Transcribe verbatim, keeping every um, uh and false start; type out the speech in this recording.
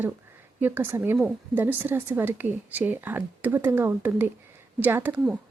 ఈ యొక్క సమయము ధనుసు రాశి వారికి చే అద్భుతంగా ఉంటుంది. జాతకము.